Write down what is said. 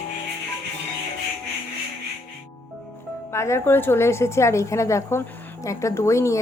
বাজার করে চলে এসেছি। আর এখানে দেখো একটা দই নিয়ে।